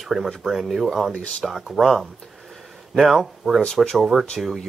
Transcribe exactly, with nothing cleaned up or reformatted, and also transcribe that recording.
Pretty much brand new on the stock ROM. Now we're gonna switch over to